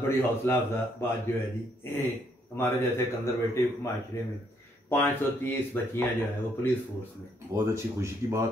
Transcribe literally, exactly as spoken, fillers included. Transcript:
बड़ी हौसला अफजा बात जो है जी, हमारे जैसे कंजर्वेटिव माशरे में पाँच सौ तीस बच्चियां जो है वो पुलिस फोर्स में। बहुत अच्छी खुशी की बात।